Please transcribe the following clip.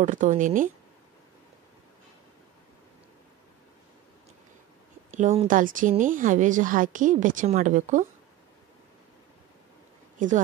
Powder ತೊಗೊಂಡೀನಿ. ಲವಂಗ, ದಾಲ್ಚಿನ್ನಿ, ಹವೇಜು ಹಾಕಿ ಬೆಚ್ಚ ಮಾಡಬೇಕು. ಇದು.